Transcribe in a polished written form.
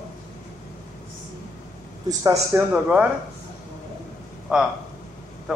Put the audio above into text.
Tu estás tendo agora? Ah. Então,